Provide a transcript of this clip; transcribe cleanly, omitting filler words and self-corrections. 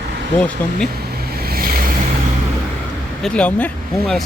Bosch company. એટલે હું મારા.